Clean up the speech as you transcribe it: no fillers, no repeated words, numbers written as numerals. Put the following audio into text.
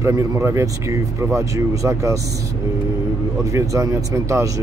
Premier Morawiecki wprowadził zakaz odwiedzania cmentarzy.